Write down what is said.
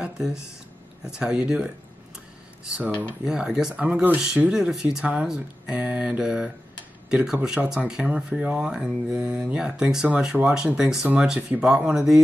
Got this. That's how you do it. So yeah, I guess I'm gonna go shoot it a few times and get a couple shots on camera for y'all. And then yeah, thanks so much for watching. Thanks so much if you bought one of these.